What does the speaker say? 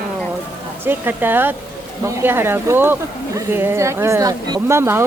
잭 갖다 먹게 하라고 이렇게 엄마 마음.